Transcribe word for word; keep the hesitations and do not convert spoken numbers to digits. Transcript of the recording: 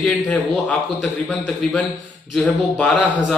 है वो आपको तकरीबन तकरीबन जो है वो बारह हजार।